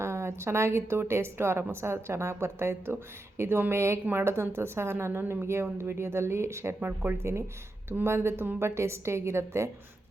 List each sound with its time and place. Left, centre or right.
0.0 s a woman's voice: right
6.8 s a woman's voice: right